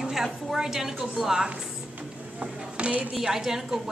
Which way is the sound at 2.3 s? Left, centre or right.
Right.